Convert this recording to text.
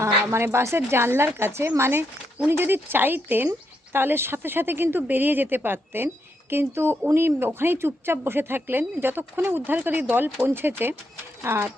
মানে বাসের জানলার কাছে। মানে উনি যদি চাইতেন তাহলে সাথে সাথে কিন্তু বেরিয়ে যেতে পারতেন, কিন্তু উনি ওখানেই চুপচাপ বসে থাকলেন যতক্ষণে উদ্ধারকারী দল পৌঁছেছে।